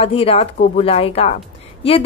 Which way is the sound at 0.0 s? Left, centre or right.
Left.